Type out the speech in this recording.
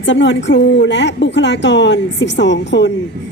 จำนวนครูและบุคลากร 12 คน